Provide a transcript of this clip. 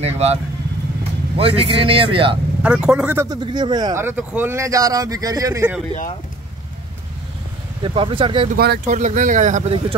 के बाद कोई बिक्री नहीं है भैया। अरे खोलोगे तब तो बिक्री होगा यार। अरे तो खोलने जा रहा हूँ, बिक्री नहीं है भैया। ये पापड़ी चाट का एक दुकान एक ठोर लगने लगा यहाँ पे, देखिए।